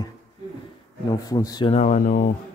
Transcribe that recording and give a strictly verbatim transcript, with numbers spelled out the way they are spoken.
Non funzionavano.